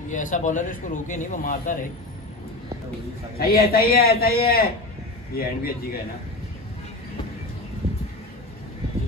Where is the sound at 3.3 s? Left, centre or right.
Left.